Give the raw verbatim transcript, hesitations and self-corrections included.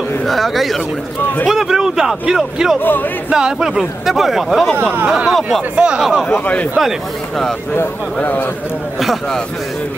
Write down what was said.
Ha caído alguna. Una pregunta, quiero, quiero. Nada, después lo pregunto. Después. Vamos a jugar, vamos a jugar, vamos a jugar. Vamos a jugar. Dale.